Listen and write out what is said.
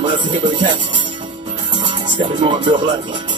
That's the Hillary Castle. Scotty Moore and Bill Black.